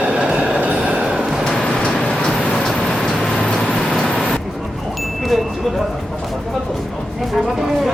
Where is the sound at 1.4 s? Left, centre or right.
Centre.